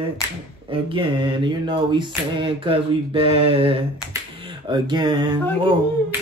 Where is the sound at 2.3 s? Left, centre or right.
Centre.